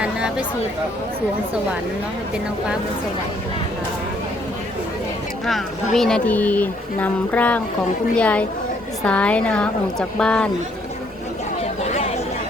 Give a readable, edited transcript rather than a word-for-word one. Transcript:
นะคะไปสู่สวงสวรรค์เนาะไปเป็นนางฟ้าบนสวรรค์นะคะ วินาทีนำร่างของคุณยายซ้ายนะคะออกจากบ้าน